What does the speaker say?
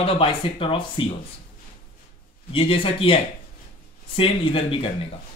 The bisector of C also. ये जैसा किया है सेम इधर भी करने का।